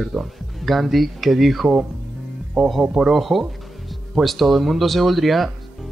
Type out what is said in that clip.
Gandhi, que dijo ojo por ojo, pues todo el mundo se volvería.